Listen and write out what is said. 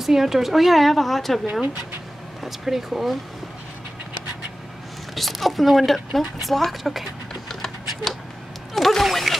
See outdoors. Oh yeah, I have a hot tub now. That's pretty cool. Just open the window. No, it's locked. Okay. Open the window.